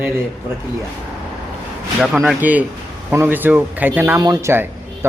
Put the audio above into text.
পুরো ক্লিয়ার। যখন আর কি কোনো কিছু খাইতে না মন চায়।